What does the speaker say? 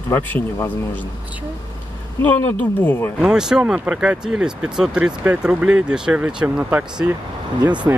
Вообще невозможно. Почему? Ну, она дубовая. Ну все, мы прокатились. 535 рублей, дешевле, чем на такси. Единственное,